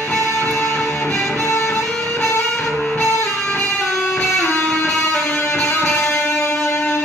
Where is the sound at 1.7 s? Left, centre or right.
Centre.